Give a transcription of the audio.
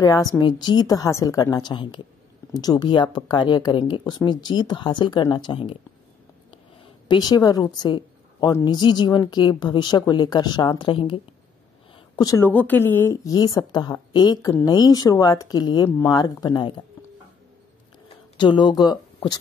प्रयास में जीत हासिल करना चाहेंगे। जो भी आप कार्य करेंगे उसमें जीत हासिल करना चाहेंगे। पेशेवर रूप से और निजी जीवन के भविष्य को लेकर शांत रहेंगे। कुछ लोगों के लिए ये सप्ताह एक नई शुरुआत के लिए मार्ग बनाएगा। जो लोग कुछ